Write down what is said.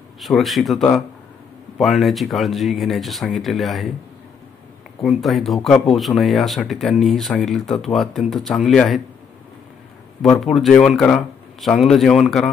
सुरक्षितता पाळण्याची काळजी घेण्याचे सांगितलेले आहे. कोणताही धोका पोहोचू नये यासाठी त्यांनीही सांगितलेले तत्व अत्यंत चांगले आहेत. भरपूर जेवण करा, चांगलं जेवण करा.